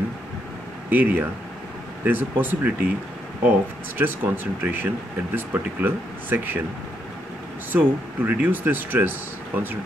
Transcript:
Area, there is a possibility of stress concentration at this particular section. So to reduce the stress concentration,